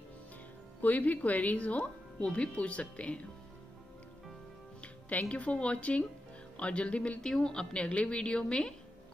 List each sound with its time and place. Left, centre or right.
0.7 s speech: left
5.1 s speech: left
7.2 s a woman's voice: centre